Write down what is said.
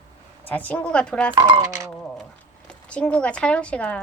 자, 친구가 돌아왔어요. 친구가 촬영 시간.